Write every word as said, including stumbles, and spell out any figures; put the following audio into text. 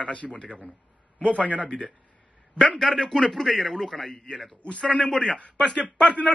Ka si bɔn tɛgɛ kɔnɔ. N b'o fɔ an ɲɛna bi dɛ. Bɛɛ garde kun de pour que yɛrɛwolo kana yɛlɛ tɔ. U sirannen b'o de ɲɛ parce que partenaire.